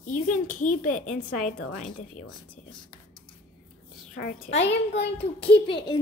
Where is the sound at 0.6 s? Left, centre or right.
Left.